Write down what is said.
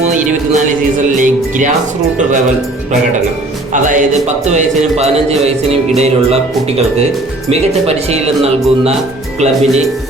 24 സീസണിലെ grass root level പ്രകടനം, അതായത് 10 വയസ്സിനും 15 വയസ്സിനും ഇടയിലുള്ള കുട്ടികൾക്ക് മികച്ച പരിശീലനം നൽകുന്ന ക്ലബിന്.